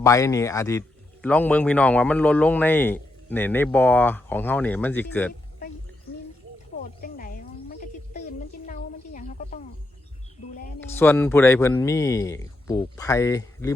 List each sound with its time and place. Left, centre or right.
0.0 s a man's voice: centre
7.0 s snake: left
8.6 s a sound: left
10.8 s a man's voice: centre